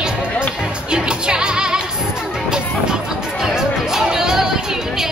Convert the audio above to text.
You can try to stop this season's girl, but you know you.